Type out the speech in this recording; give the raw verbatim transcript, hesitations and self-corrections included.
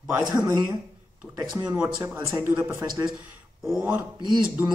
By chance नहीं है तो text me on WhatsApp, I send you the preference list. और please do.